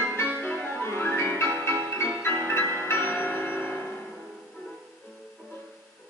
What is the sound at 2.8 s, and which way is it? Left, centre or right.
Bell, left.